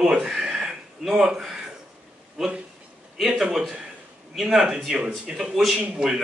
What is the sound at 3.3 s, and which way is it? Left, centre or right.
Speech, centre.